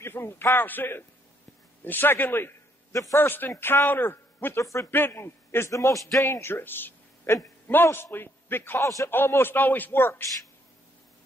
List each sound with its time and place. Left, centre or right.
0.0 s a man's voice: left
2.9 s a man's voice: left
3.2 s a man's voice: left
8.7 s a man's voice: left
9.1 s a man's voice: left